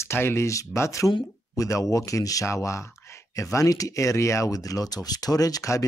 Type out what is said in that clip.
Stylish bathroom with a walk-in shower, a vanity area with lots of storage cabinets.